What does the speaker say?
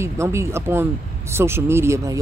Don't be up on social media like,